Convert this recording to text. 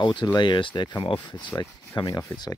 Outer layers, they come off. It's like coming off. It's like.